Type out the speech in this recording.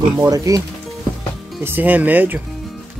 Eu moro aqui, esse remédio.